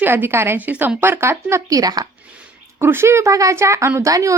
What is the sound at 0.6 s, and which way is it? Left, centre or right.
Speech, right.